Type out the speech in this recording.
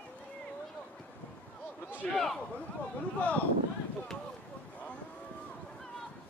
그렇지.